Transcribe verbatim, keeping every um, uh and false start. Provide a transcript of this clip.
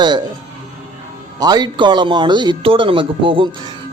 ஆயுட்காலமானது இத்தோடு நமக்கு போகும்.